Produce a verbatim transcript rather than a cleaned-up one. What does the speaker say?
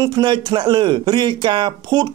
ភ្នែកថ្នាក់លើរាយការណ៍ភូត។